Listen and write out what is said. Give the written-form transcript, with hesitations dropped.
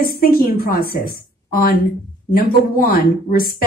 His thinking process on number one, respect.